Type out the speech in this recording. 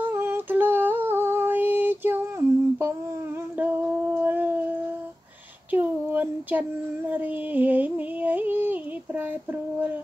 ងធ្លយជុំពុំដួល ជួនចិនរាយមាយប្រែប្រួល។